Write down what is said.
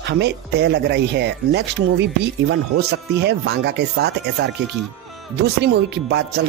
हमें तय लग रही है। नेक्स्ट मूवी भी इवन हो सकती है वांगा के साथ SRK की। दूसरी मूवी की बात चल